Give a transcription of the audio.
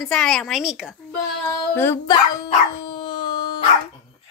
Aia mai mică. Bau! Bau!